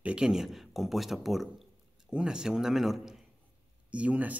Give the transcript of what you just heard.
pequeña, compuesta por una segunda menor y una